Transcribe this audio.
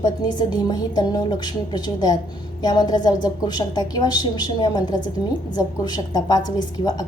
पत्नीचं धीमही तन्नो लक्ष्मी प्रचोदयात या मंत्राचा जप करू शकता किंवा श्रीम श्रीम या मंत्राचा तुम्ही जप करू शकता 5 वेळेस किंवा.